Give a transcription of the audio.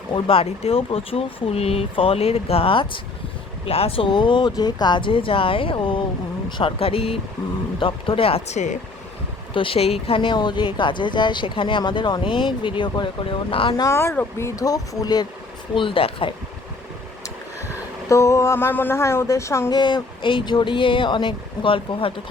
ওর বাড়িতেও প্রচুর ফুল ফলের গাছ, প্লাস ও যে কাজে যায়, ও সরকারি দপ্তরে আছে, তো সেইখানে ও যে কাজে যায় সেখানে আমাদের অনেক ভিডিও করে করে ও নানা বিধ ফুল দেখায়। তো আমার মনে হয় ওদের সঙ্গে এই জড়িয়ে অনেক গল্প হয়তো।